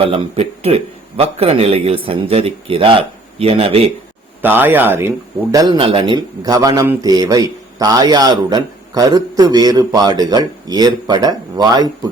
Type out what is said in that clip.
பலம் பெற்று வக்ர நிலையில் சஞ்சரிக்கிறார். எனவே தாயாரின் உடல் நலனில் கவனம் தேவை. தாயாருடன் கருத்து வேறுபாடுகள் ஏற்பட வாய்ப்பு.